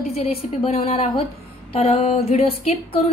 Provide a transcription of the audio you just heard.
Recipe बनवणार आहोत, तर व्हिडिओ स्किप करू.